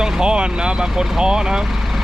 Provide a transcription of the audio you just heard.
ต้องท้อมันนะบางคนท้อนะครับ